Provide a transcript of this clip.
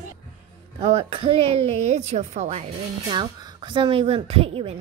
Oh, it clearly is your fault, Arendelle, because then we wouldn't put you in.